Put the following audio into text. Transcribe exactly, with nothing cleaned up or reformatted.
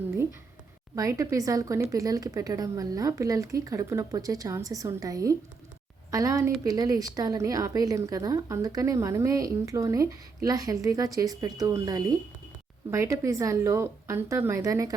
బయట పిజ్జాలు కొని పిల్లలకి పెట్టడం వల్ల పిల్లలకి కడుపు నొప్పి వచ్చే ఛాన్సెస్ ఉంటాయి. అలా అని పిల్లల ఇష్టాలని ఆపేయలేము కదా, అందుకనే మనమే ఇంట్లోనే ఇలా హెల్తీగా చేసి పెడుతూ ఉండాలి. బయట పిజ్జాల్లో అంతా మైదానే.